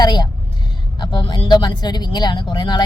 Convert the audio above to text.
അറിയാം. അപ്പം എന്തോ മനസ്സിലൊരു വിങ്ങലാണ്. കുറേ നാളായി.